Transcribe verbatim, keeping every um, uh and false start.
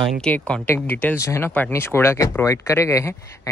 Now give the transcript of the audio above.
इनके contact details जो है ना पाटनी स्कोडा के प्रोवाइड करे गए हैं।